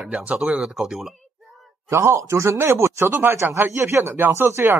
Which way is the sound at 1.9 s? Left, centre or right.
Right.